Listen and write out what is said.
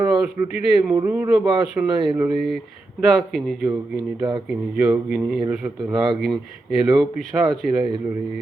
রস লুটিরে মরুর বাসনা এলো রে। ডাকিনী যোগিনী ডাকিনী যোগিনী এলো শত নাগিনী, এলো পিশাচেরা এলো রে।